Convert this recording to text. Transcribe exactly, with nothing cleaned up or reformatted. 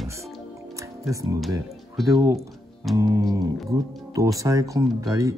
ます。ですので、筆をうんぐっと押さえ込んだり。